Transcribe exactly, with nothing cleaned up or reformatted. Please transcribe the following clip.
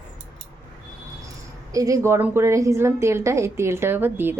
এই যে গরম করে রেখেছিলাম তেলটা, এই তেলটা এবার দিয়ে দেবো।